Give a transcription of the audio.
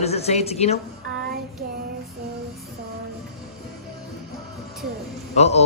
Does it say, Tsukino? I can sing song too. Uh-oh.